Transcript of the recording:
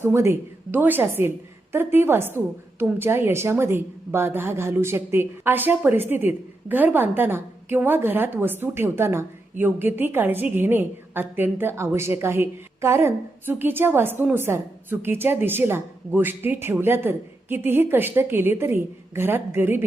वास्तूमध्ये दोष असेल तर ती वास्तू तुमच्या यशामध्ये बाधा घालू शकते. अशा परिस्थितीत घर बांधताना किंवा घरात वस्तू ठेवताना योग्य ती काळजी घेणे अत्यंत आवश्यक आहे, कारण चुकीच्या वास्तूनुसार चुकीच्या दिशेला गोष्टी ठेवल्या तर कितीही कष्ट केले तरी घरात गरिबी.